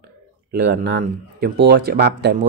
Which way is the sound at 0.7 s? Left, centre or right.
Right.